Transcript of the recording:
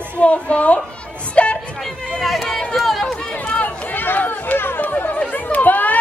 Słowo. Start!